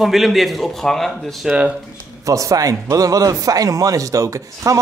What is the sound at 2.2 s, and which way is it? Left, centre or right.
Speech, right.